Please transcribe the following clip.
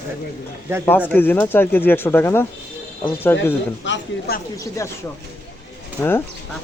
5 KG না 4 KG 100 টাকা না? আচ্ছা 4 কেজি দেন। 5 KG, 5 KG 150। হ্যাঁ।